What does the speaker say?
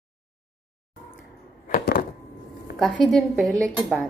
काफ़ी दिन पहले की बात।